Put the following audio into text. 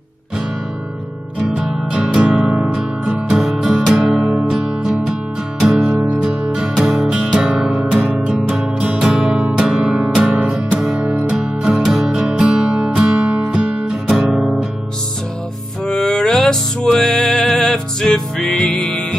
Suffered a swift defeat.